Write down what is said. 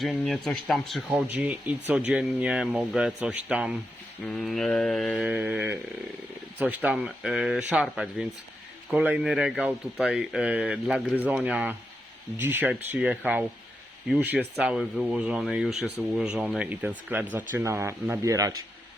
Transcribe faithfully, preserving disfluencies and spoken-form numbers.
Codziennie coś tam przychodzi i codziennie mogę coś tam mm, e, coś tam e, szarpać, więc kolejny regał tutaj e, dla gryzonia dzisiaj przyjechał, już jest cały wyłożony, już jest ułożony i ten sklep zaczyna nabierać.